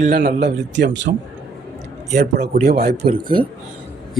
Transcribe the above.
இல்லை நல்ல விருத்தி அம்சம் ஏற்படக்கூடிய வாய்ப்பு இருக்குது.